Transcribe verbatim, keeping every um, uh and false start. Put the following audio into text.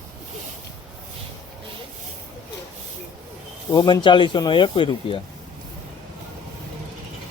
ઓગણચાલીસો નો એકવીસ રૂપિયા.